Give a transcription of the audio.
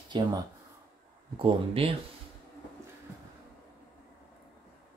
Система Комби.